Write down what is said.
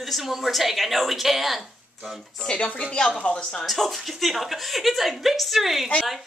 Do this in one more take. I know we can. Dun, dun, Okay, don't forget the alcohol this time. Don't forget the alcohol. It's a big syringe.